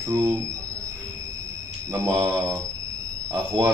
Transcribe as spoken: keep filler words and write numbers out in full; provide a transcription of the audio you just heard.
ನಮ್ಮ ಅಹ್ವಾಲ್.